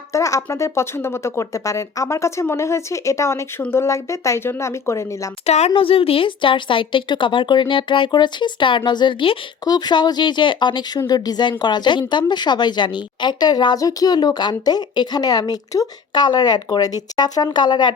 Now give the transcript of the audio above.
আপনারা আপনাদের পছন্দ মতো করতে পারেন। আমার কাছে মনে হয়েছে এটা অনেক সুন্দর লাগবে, তাই জন্য আমি করে নিলাম। স্টার নজেল দিয়ে স্টার সাইডটা একটু কভার করে নেওয়ার ট্রাই করেছি। স্টার নজেল দিয়ে খুব সহজেই যে অনেক সুন্দর ডিজাইন করা যায় কিন্তু আমরা সবাই জানি। একটা রাজকীয় লুক আনতে এখানে আমি একটু কালার অ্যাড করে দিচ্ছি, saffron colour add.